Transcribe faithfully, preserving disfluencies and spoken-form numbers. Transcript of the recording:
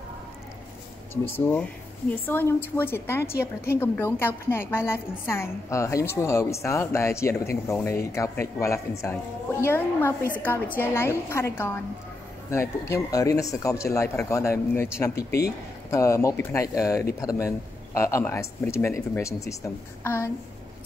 ជំរាបសួរ ជំរាបសួរខ្ញុំឈ្មោះចេតាជាប្រធានគម្រោងកែវភ្នែក Wildlife Insight។ អឺហើយខ្ញុំឈ្មោះវិសាលដែលជាអនុប្រធានគម្រោងនៃកែវភ្នែក Wildlife Insight។ ពួកយើងមកពីសាកលវិទ្យាល័យ Paragon។ ហ្នឹងហើយពួកខ្ញុំរៀននៅសាកលវិទ្យាល័យ Paragon ដែលនៅឆ្នាំទីពីរមកពីផ្នែក Department M I S Management Information System។ អឺ។